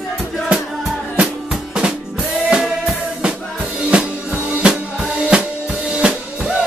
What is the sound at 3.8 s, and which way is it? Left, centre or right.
Drum, centre.